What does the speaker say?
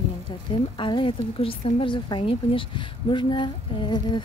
Tym, ale ja to wykorzystam bardzo fajnie, ponieważ można.